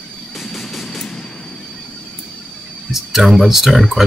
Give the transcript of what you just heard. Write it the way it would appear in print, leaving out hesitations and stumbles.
He's down by the stern quite